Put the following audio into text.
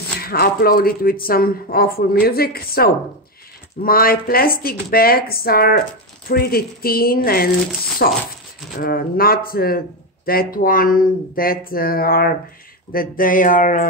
Upload it with some awful music. So my plastic bags are pretty thin and soft, not that one that they are.